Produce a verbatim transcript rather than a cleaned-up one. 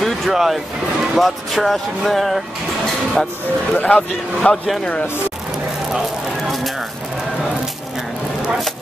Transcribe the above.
Food drive. Lots of trash in there. That's how how generous.